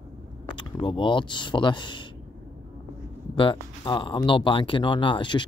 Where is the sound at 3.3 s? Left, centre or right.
Left.